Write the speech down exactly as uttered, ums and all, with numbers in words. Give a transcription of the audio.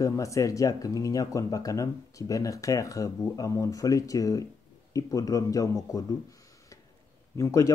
Massaer Diack mi ngi ñàkkoon bakkanam ci benn xeex bu amoon fële ca hippodrome Ndiaw Macodou. Ñu ngi ko.